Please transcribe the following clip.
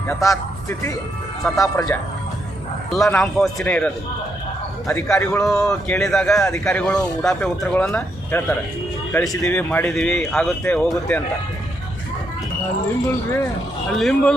ಯಥಾಸ್ಥಿತಿ ಸತಾ ಪ್ರಜಾ. ಎಲ್ಲ ನಾಮಕಾವಸ್ಥೆನೇ ಇರೋದು. ಅಧಿಕಾರಿಗಳು ಕೇಳಿದಾಗ ಅಧಿಕಾರಿಗಳು ಉಡಾಪೆ ಉತ್ತರಗಳನ್ನು ಹೇಳ್ತಾರೆ, ಕಳಿಸಿದ್ದೀವಿ, ಮಾಡಿದ್ದೀವಿ, ಆಗುತ್ತೆ ಹೋಗುತ್ತೆ ಅಂತ. ಅಲ್ಲಿ.